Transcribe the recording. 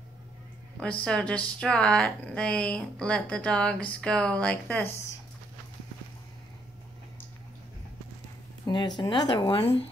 Was so distraught, they let the dogs go like this. And there's another one.